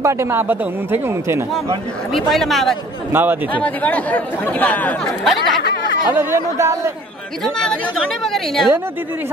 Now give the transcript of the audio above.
पार्टीमा आबद्ध हुनुहुन्थ्यो कि हुनुहुन्थेन? हामी पहिला माओवादी। माओवादी थियो। माओवादीबाट अब रेणु दाहालले हिजो माओवादीको झन्डै बोकेर हिँड्यो। रेणु दिदी।